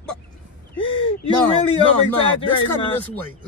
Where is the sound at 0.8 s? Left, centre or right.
Centre.